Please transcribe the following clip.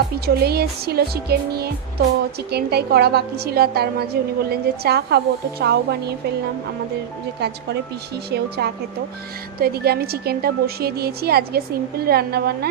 বাপি চলেই এসেছিলো চিকেন নিয়ে, তো চিকেনটাই করা বাকি ছিল। আর তার মাঝে উনি বললেন যে চা খাবো, তো চাও বানিয়ে ফেললাম। আমাদের যে কাজ করে পিসি, সেও চা খেত। তো এদিকে আমি চিকেনটা বসিয়ে দিয়েছি। আজকে সিম্পল রান্নাবান্না।